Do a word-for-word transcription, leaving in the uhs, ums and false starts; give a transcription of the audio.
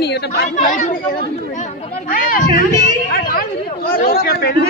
শান্তি।